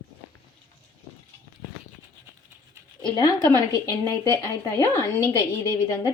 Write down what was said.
ఇలా ఇంకా మనకి ఎన్ని అయితే అవుతాయో అన్ని ఇంకా ఇదే విధంగా.